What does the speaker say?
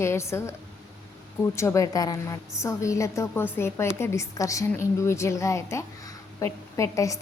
Chairs కూర్చోబెడతారనమాట. So వీళ్ళతో కొద్దిసేపు అయితే డిస్కషన్ ఇండివిజువల్గా అయితే పెట్టేస్తారు.